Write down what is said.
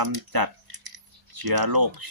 ำจัด เชื้อโรค